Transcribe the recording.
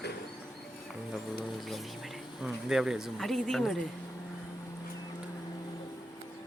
அந்த இது அப்படியே ஜூம். அடி, இதையும் எடு.